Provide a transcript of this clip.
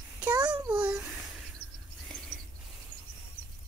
Cowboy.